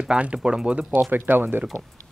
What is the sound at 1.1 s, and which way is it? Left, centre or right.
Speech, right.